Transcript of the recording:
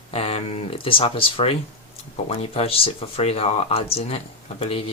This app is free, but when you purchase it for free there are ads in it. I believe.